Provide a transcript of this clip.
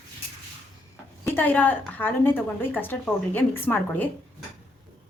ಕುದೀತಾ ಇರೋ ಹಾಲನ್ನೇ ತೊಗೊಂಡು ಈ ಕಸ್ಟರ್ಡ್ ಪೌಡ್ರಿಗೆ ಮಿಕ್ಸ್ ಮಾಡ್ಕೊಳ್ಳಿ.